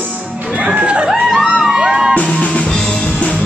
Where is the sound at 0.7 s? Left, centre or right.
Right.